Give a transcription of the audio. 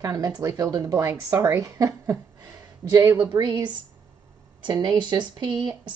Kind of mentally filled in the blanks, sorry. J. Labreeze, Tenacious P,